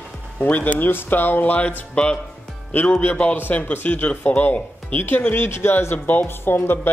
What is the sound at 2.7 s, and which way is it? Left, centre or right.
Speech, left.